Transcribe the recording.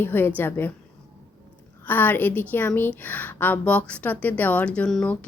হয়ে যাবে। আর এদিকে আমি বক্সটাতে দেওয়ার জন্য।